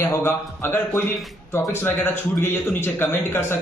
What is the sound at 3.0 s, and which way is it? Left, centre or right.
Speech, left.